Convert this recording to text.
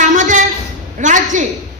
আমাদের রাজ্যে।